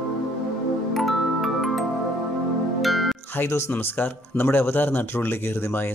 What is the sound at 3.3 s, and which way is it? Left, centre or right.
Speech, left.